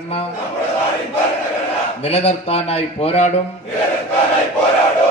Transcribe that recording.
നിലനിർത്താനായി പോരാടും.